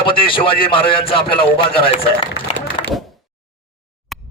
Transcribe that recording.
छत्रपती शिवाजी महाराजांचा आपल्याला उभा करायचा आहे.